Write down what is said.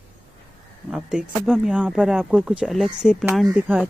आप देख, अब हम यहाँ पर आपको कुछ अलग से प्लांट दिखाते।